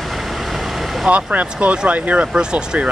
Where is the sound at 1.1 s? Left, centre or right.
Right.